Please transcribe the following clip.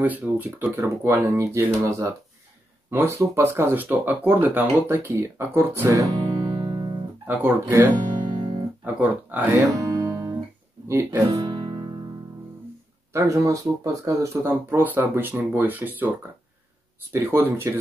Выстрелил тиктокера буквально неделю назад. Мой слух подсказывает, что аккорды там вот такие. Аккорд С, аккорд Г, аккорд АМ и F. Также мой слух подсказывает, что там просто обычный бой шестерка с переходом через